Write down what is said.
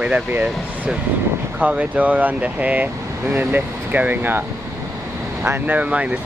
There'll be a sort of corridor under here, then a lift going up. And never mind this.